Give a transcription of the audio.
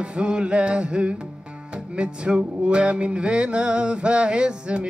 Fuld af hø med to af mine venner fra Hesse.